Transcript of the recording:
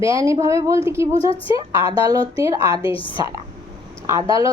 বেআইনিভাবে বলতে কি বোঝাচ্ছে? আদালতের আদেশ ছাড়া। আদালত।